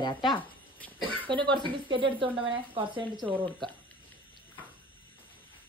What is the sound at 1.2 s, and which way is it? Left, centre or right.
Speech, centre.